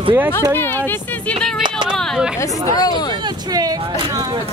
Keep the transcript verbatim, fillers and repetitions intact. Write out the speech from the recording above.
Do I show you how? This is the real one. This is the real one. The trick.